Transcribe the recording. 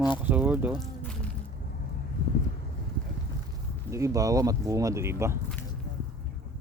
Mga kasword, oh. Do iba, wa mat bunga do iba.